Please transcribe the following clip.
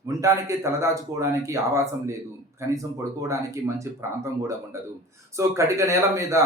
ఉండటానికి తలదాచుకోవడానికి ఆవాసం లేదు, కనీసం పడుకోవడానికి మంచి ప్రాంతం కూడా ఉండదు. సో కటిక నేల మీద.